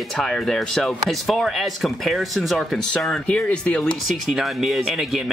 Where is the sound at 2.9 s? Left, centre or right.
Centre.